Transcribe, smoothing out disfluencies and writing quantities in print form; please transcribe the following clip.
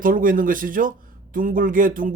돌고 있는 것이죠. 둥글게.